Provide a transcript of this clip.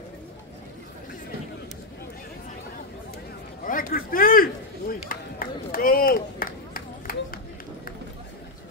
All right, Christine! Let's go!